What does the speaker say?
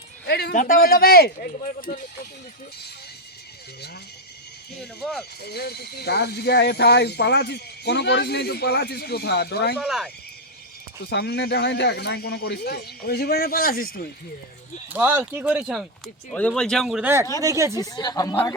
যাতা বললো বে। কাজ দিকে এথায় পালাছিস, কোনো করিস নাই তো পালাছিস কোথা ডরাই তো সামনে দাঁড়াই থাক, নাই কোনো করিস তো। ওই জীবনে পালাছিস তুই। বল কি করেছি আমি? ওই যে বলছি আমি দেখ কি দেখিয়েছিস? আমাকে।